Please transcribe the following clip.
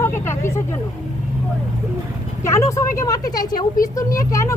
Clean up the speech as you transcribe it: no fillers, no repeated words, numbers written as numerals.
এটা কিসের জন্য? কেন সবাইকে মারতে চাইছে? ও পিস্তল নিয়ে কেন?